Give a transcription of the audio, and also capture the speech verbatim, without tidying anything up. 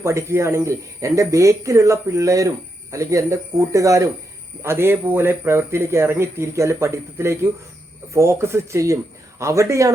പഠിക്കുകയാണെങ്കിൽ എന്റെ ബേക്കിലുള്ള പിള്ളേരും അല്ലെങ്കിൽ എന്റെ കൂട്ടുകാരും അതേപോലെ പ്രവൃത്തിയിലേക്ക് ഇറങ്ങിത്തിരിക്കുക, അല്ലെങ്കിൽ പഠിത്തത്തിലേക്ക് ഫോക്കസ് ചെയ്യും. അവിടെയാണ്.